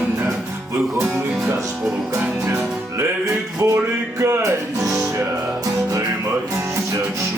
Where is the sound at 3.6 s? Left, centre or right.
Right.